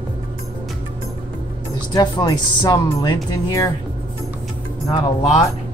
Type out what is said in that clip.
There's definitely some lint in here. Not a lot.